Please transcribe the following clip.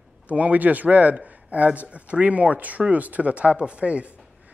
The one we just read adds three more truths to the type of faith.